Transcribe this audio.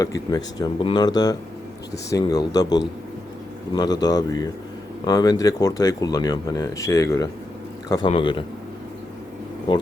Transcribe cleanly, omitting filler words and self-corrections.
Gitmek istiyorum. Bunlar da işte single, double. Bunlar da daha büyüğü. Ama ben direkt ortayı kullanıyorum hani şeye göre. Kafama göre.